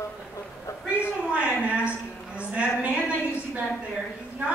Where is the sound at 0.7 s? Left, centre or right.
Left.